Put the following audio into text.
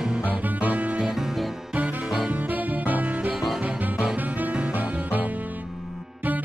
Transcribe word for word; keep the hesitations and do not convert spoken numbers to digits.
(no speech)